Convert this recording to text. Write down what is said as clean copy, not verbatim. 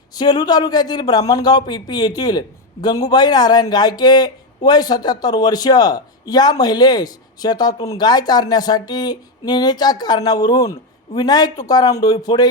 सेलू तालुक्यातील ब्राह्मणगाव पीपी येथील गंगूबाई नारायण गायके, वय 77 वर्ष, या महिलेस शेतातून गाय चारण्यासाठी नेण्याच्या कारणावरून विनायक तुकाराम डोईफोडे.